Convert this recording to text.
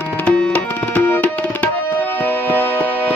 (no speech)